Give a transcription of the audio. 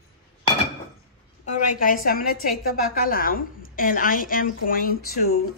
All right, guys, so I'm gonna take the bacalao and I am going to